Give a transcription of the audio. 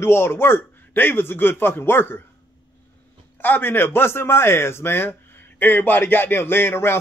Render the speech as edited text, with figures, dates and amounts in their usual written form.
Do all the work. David's a good fucking worker. I been there busting my ass, man. Everybody goddamn laying around.